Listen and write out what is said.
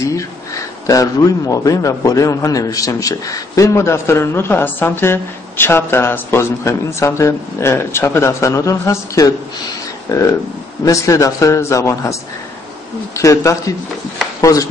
زیر، در روی، مابین و بالای اونها نوشته می‌شه. ببین، ما دفتر note رو از سمت چپ در اصل باز می‌کنیم. این سمت چپ دفتر note هست که مثل دفتر زبان هست که وقتی بازش.